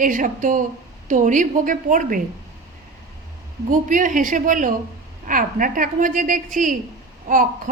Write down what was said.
এসব তো তোরই ভোগে পড়বে। গুপিও হেসে বলল, আপনার ঠাকুমা যে দেখছি অক্ষয়।